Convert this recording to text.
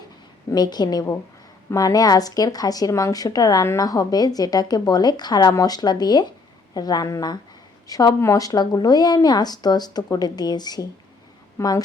মেখে নেব। মানে আজকের খাসির মাংসটা রান্না হবে যেটাকে বলে খাড়া মশলা দিয়ে রান্না। সব মশলাগুলোই আমি আস্ত আস্ত করে দিয়েছি। মাংস।